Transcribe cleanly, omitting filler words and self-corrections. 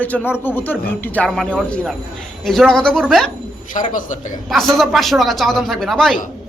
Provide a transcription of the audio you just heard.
হচ্ছে নর কবুতর, beauty Germany original. এই জোড়া কত পড়বে? 5,500 টাকা। 5,500 টাকা চাওয়া দাম থাকবে না ভাই?